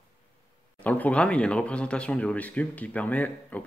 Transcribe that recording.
Dans le programme, il y a une représentation du Rubik's Cube qui permet aux